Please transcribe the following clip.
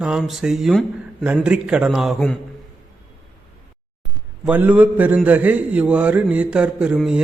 நாம் செய்யும் நன்றிக்கடனாகும். வள்ளுவப் பெருந்தகை இவ்வாறு நீத்தார் பெருமையை.